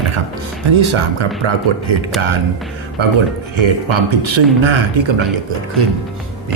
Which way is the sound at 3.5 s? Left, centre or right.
Right.